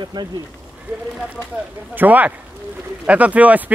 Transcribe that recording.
Чувак, этот велосипед.